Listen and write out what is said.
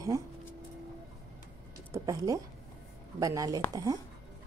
तो पहले बना लेते हैं।